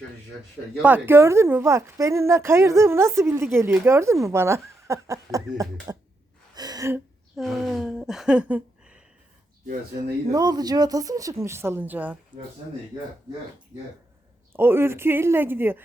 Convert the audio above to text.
Şöyle, şöyle, gel buraya, gel. Bak gördün mü bak. Benim ne kayırdığımı nasıl bildi geliyor. Gördün mü bana? Gel sen de iyi. Ne oldu, cıvatası mı çıkmış salıncağın? Gel sen de gel gel gel. O ürküyor, illa gidiyor.